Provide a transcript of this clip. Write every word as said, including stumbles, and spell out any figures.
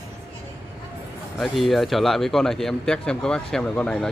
Đấy, thì trở lại với con này thì em test xem các bác xem là con này nó.